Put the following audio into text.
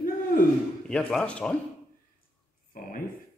No. You had last time. 5.